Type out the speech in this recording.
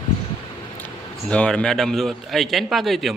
જો અમારે મેડમ જો એ ક્યાં પા ગઈ હતી?